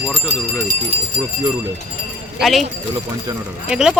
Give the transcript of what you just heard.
বড় চাদর উলের, পুরো পিওর উলের। আর এগুলো 55 টাকা। এগুলো।